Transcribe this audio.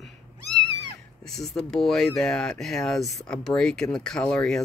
This is the boy that has a break in the color. He has